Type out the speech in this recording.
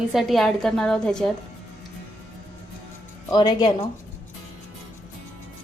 साठी ॲड करणार आहोत ह्याच्यात ऑरेगॅनो.